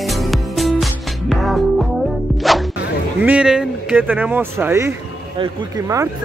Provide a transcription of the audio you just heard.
Miren qué tenemos ahí, el Kwik-E-Mart.